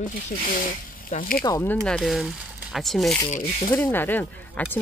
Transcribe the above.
주시고, 해가 없는 날은 아침에도 이렇게 흐린 날은 아침.